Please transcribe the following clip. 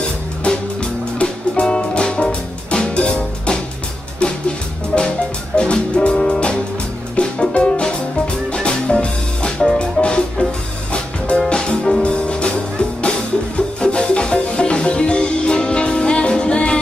If you had